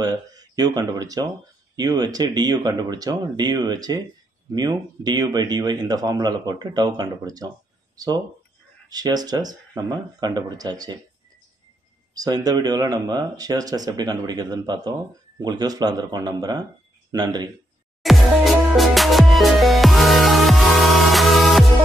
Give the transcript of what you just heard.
You கண்டுபிடிச்சோம், you வச்சு due கண்டுபிடிச்சோம், டியூ வச்சு mu due by dy இந்த ஃபார்முலாவில் போட்டு டவ் கண்டுபிடிச்சோம். So shear stress நம்ம கண்டுபிடிச்சாச்சு. ஸோ இந்த வீடியோவில் நம்ம ஷியர் ஸ்ட்ரெஸ் எப்படி கண்டுபிடிக்கிறதுன்னு பார்த்தோம். உங்களுக்கு யூஸ்ஃபுல்லாக இருந்திருக்கும்னு நம்புகிறேன். நன்றி.